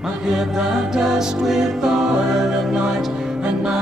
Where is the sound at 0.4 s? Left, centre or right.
Centre.